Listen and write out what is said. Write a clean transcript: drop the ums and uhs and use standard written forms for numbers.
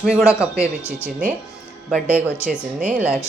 లక్ష్మి కూడా కప్పు వేయించింది, బర్త్డేకి వచ్చేసింది.